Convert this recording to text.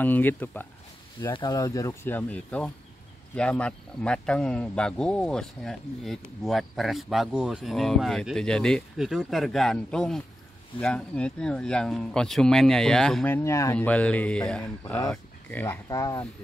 Gitu, Pak? Ya kalau jeruk siam itu ya mateng bagus, ya, buat peres bagus ini mah gitu. Jadi itu tergantung yang itu yang konsumennya ya, konsumennya gitu. membeli Ya. Pengen peres, silahkan.